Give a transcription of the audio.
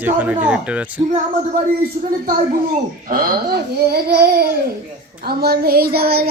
এখানে ডিরেক্টর আছে। তুমি আমাদের বাড়ি এসো কেন তাই বলো। রে, আমার মেয়ে যাবে।